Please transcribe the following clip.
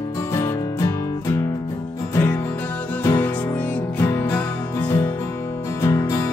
And others wink and nods.